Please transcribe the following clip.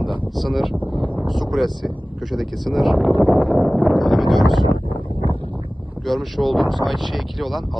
Sınır, su kulesi, köşedeki sınır. Devam ediyoruz. Görmüş olduğunuz ayçiçeği ekili olan.